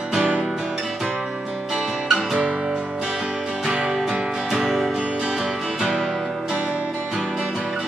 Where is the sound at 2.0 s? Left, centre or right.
Centre.